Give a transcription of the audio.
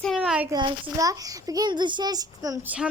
Selam arkadaşlar. Bugün dışarı çıktım.